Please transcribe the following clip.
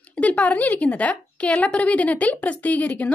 ഇതിൽ പറഞ്ഞിരിക്കുന്നത് കേരളപ്പിറവി ദിനത്തിൽ പ്രസിദ്ധീകരിക്കുന്നു.